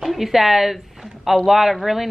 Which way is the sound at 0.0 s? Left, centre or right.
Centre.